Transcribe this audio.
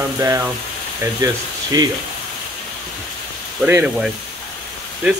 Come down and just chill. But anyway, this